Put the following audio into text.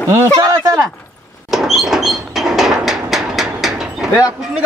चला चला. ए, कुठं?